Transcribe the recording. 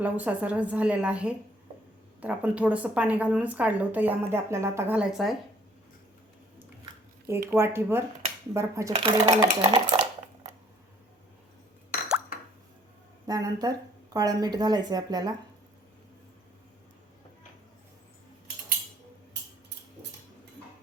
आपला उसाचा रस झालेला आहे. तर आपण थोडंसं पाणी घालूनच काढलं होतं. यामध्ये आपल्याला आता घालायचं आहे एक वाटीभर बर्फाचे कडे घालायचे आहेत. त्यानंतर काळं मीठ घालायचं आहे आपल्याला.